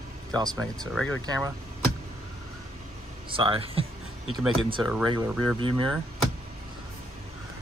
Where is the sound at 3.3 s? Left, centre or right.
Centre.